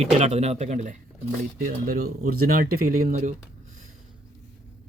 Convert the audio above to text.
Detail ആട്ടോ ഇതിനകത്തൊക്കെ കണ്ടില്ലേ, കംപ്ലീറ്റ് നല്ലൊരു ഒറിജിനാലിറ്റി ഫീൽ ചെയ്യുന്നൊരു.